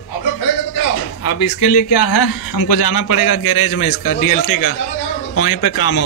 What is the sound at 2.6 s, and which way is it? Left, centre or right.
Speech, left.